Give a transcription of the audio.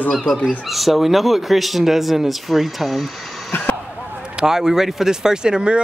Little puppies. So we know what Christian does in his free time. All right, we ready for this first intramural?